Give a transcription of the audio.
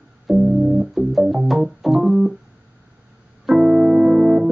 (no speech)